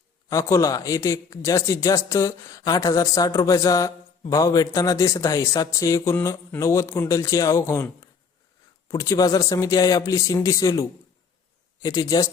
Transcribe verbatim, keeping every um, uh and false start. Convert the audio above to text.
अकोला येथे जास्तीत जास्त आठ हजार साठ रुपयाचा भाव भेटताना दिसत आहे, सातशे एकोणनव्वद क्विंटलची आवक होऊन. पुढची बाजार समिती आहे आपली सिंधी सेलू. येथे जास्तीत.